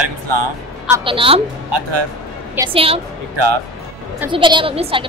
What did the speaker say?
वालेकुम। आपका नाम? अतहर। कैसे हैं आप? ठीक ठाक। सबसे पहले आप अपने स्टार्टअप।